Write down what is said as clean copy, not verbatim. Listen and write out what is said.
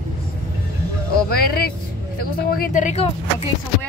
Oh, very rich. ¿Te gusta Joaquín Rico? Ok, so voy a